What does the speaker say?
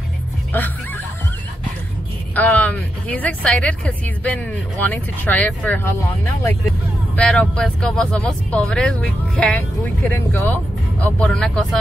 He's excited because he's been wanting to try it for how long now? Like, pero pues como somos pobres, we couldn't go. O por una cosa.